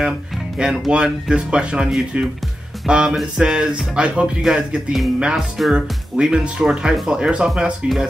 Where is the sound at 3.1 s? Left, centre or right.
Centre.